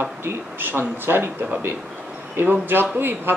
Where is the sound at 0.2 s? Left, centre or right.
Right.